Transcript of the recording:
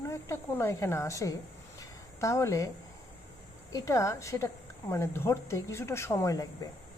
একটা কোণা এখানে আসে, তাহলে এটা সেটা মানে ধরতে কিছুটা সময় লাগবে।